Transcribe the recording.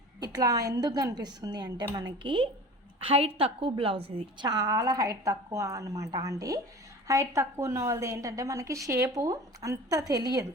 ఇట్లా ఎందుకు కనిపిస్తుంది అంటే మనకి హైట్ తక్కువ బ్లౌజ్, ఇది చాలా హైట్ తక్కువ అనమాట. అంటే హైట్ తక్కువ ఉన్న వాళ్ళది ఏంటంటే మనకి షేపు అంత తెలియదు.